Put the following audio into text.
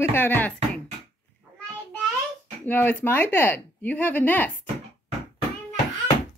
Without asking. My bed? No, it's my bed. You have a nest.